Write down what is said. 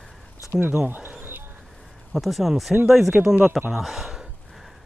つくね丼。私は仙台漬け丼だったかな。